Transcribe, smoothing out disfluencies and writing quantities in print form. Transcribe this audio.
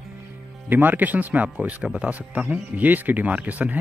डिमार्केशंस मैं आपको इसका बता सकता हूँ। ये इसकी डिमार्केशन है।